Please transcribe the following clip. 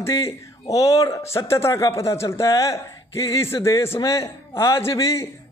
और सत्यता का पता चलता है कि इस देश में आज भी।